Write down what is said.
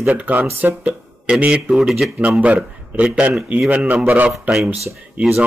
That concept, any two-digit number written even number of times is